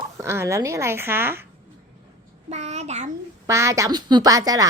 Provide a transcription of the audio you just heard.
แล้วนี่อะไรคะ ปลาดำ ปลาดำ ปลาฉลาม